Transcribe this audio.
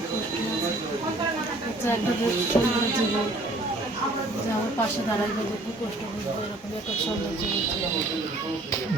কষ্ট আছে। হচ্ছে একটা যে সুন্দর জীবন, যে আমার পাশে দাঁড়াইবে, দুঃখ কষ্ট বুঝবে, এরকম একটা সুন্দর জীবন চাই।